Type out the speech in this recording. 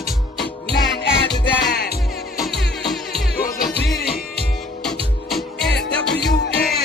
None other than Rosa City, SWA.